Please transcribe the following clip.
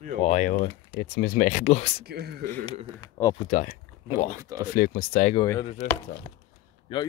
Boah, ja, jetzt müssen wir echt los. Oh, brutal. Boah, da fliegt mir das Zeug rein. Ja, das ist echt so.